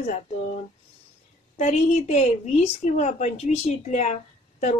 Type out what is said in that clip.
जातं. तरीही ते 20 किंवा 25शीतल्या.